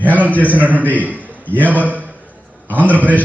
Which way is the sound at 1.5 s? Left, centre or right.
Right.